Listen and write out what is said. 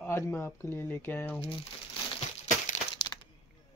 आज मैं आपके लिए लेके आया हूँ।